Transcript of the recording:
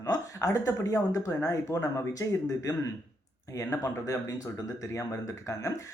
அடுத்தபடியா வந்து பார்த்தீங்கன்னா, இப்போ நம்ம விஜய் இருந்துட்டு என்ன பண்றது அப்படின்னு சொல்லிட்டு வந்து தெரியாம இருந்துட்டு இருக்காங்க.